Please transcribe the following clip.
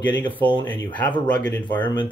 Getting a phone and you have a rugged environment.